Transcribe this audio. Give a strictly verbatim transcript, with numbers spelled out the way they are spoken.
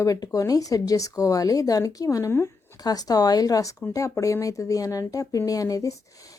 పెట్టుకొని సెట్ చేసుకోవాలి. దానికి మనము కాస్త ఆయిల్ రాసుకుంటే అప్పుడు ఏమవుతుంది అని అంటే ఆ పిండి అనేది.